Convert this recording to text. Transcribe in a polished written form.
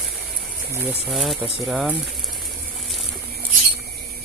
Biasa kita siram.